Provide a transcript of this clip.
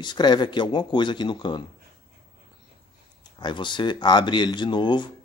Escreve aqui alguma coisa aqui no cano. Aí você abre ele de novo.